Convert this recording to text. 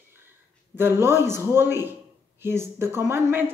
The law is holy. The commandment.